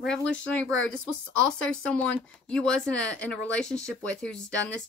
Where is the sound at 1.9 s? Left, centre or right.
Centre.